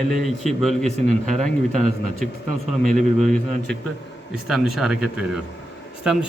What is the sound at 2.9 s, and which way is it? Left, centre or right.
A man's voice, centre.